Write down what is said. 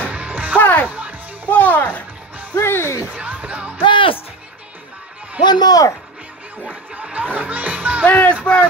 5, 4, 3, rest. One more. Dennis.